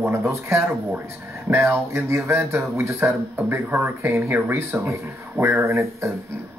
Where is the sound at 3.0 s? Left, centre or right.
Right.